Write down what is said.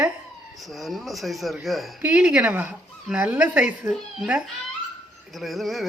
நல்ல சைஸாக இருக்கு. பீலி கனவா நல்ல சைஸு. இந்த இதில் எதுவுமே.